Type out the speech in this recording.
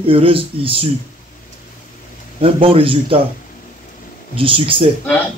Heureuse issue, un bon résultat, du succès.